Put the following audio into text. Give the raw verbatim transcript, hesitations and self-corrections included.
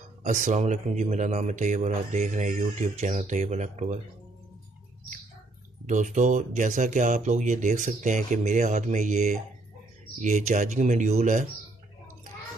अस्सलाम वालेकुम जी, मेरा नाम है तैयब और आप देख रहे हैं यूट्यूब चैनल तैयब इलेक्ट्रोवर्क। दोस्तों, जैसा कि आप लोग ये देख सकते हैं कि मेरे हाथ में ये ये चार्जिंग मॉड्यूल है।